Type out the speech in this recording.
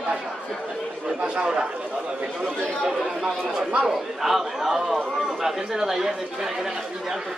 ¿Qué pasa ahora? Que todos los que se al mago no son malos. No, en comparación de lo de ayer, de primera, que eran así de altos.